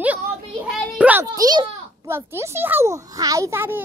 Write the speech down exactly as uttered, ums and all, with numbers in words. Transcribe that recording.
You, bro, do you, bro, do you see how high that is?